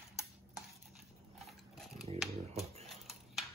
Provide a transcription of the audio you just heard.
Give it a hook.